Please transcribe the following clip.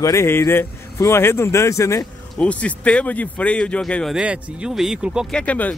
Agora errei, né? Foi uma redundância, né? O sistema de freio de uma caminhonete, de um veículo, qualquer